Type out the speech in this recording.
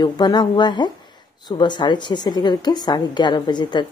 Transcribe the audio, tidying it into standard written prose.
योग बना हुआ है सुबह 6:30 से लेकर के 11:30 बजे तक।